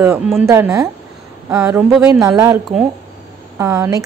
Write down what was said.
முந்தானை ரொம்பவே நல்லாயிருக்கும். நெக்ஸ்ட்.